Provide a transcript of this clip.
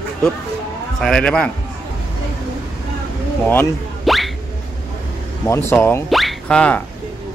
ปึ๊บ ใส่อะไรได้บ้าง หมอน หมอนสองผ้า